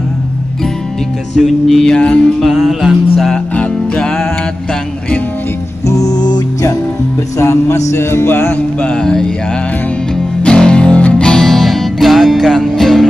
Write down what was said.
Di kesunyian malam saat datang rintik hujan bersama sebuah bayang yang takkan.